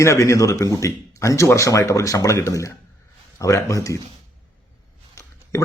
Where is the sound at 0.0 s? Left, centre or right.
Left.